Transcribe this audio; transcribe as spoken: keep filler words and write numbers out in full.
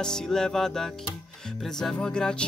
Se leva daqui, preservo a gratidão.